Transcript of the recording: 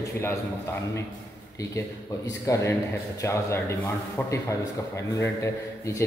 विलास मुल्तान में, ठीक है। और इसका रेंट है 50,000, डिमांड 45 इसका फाइनल रेंट है। नीचे।